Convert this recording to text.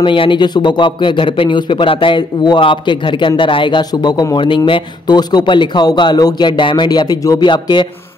में, यानी जो सुबह को आपके घर पे न्यूज़पेपर आता है वो आपके घर के अंदर आएगा सुबह को मॉर्निंग में, तो उसके ऊपर लिखा होगा आलोक या डायमंड या फिर जो भी आपके।